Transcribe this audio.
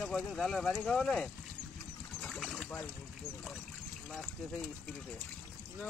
কয়দিন জালের বাড়ি খাওয়া নে মাছ সেই স্পিরিটে।